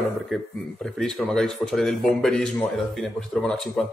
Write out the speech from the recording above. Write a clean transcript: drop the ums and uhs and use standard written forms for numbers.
Perché preferiscono magari sfociare nel bomberismo e alla fine poi si trovano a 50